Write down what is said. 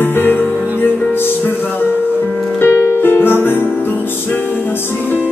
Quiero y es verdad, lamento ser así.